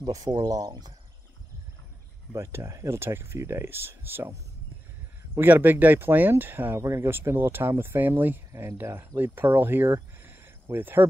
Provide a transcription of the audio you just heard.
before long. But it'll take a few days. So we got a big day planned. We're going to go spend a little time with family and leave Pearl here with her.